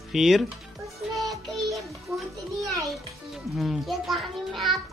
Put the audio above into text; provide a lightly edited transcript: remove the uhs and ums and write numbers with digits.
फिर उसमें एक ये भूतनी आई थी। ये कहानी में।